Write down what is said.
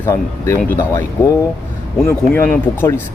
내용도 나와 있고, 오늘 공연은 보컬리스트.